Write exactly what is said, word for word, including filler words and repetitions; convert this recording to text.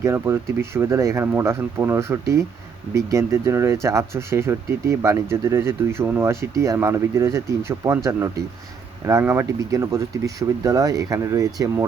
বিজ্ঞান ও প্রযুক্তি বিশ্ববিদ্যালয়, এখানে মোট আসন পনেরোশোটি, বিজ্ঞানদের জন্য রয়েছে আটশো ছেষট্টিটি, বাণিজ্যদের রয়েছে দুইশো উনআশিটি আর মানবিকদের রয়েছে তিনশো পঞ্চান্নটি। রাঙ্গামাটি বিজ্ঞান ও প্রযুক্তি বিশ্ববিদ্যালয়, এখানে রয়েছে মোট।